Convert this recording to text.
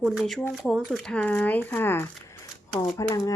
คุณในช่วงโค้งสุดท้ายค่ะ ขอพลังงาน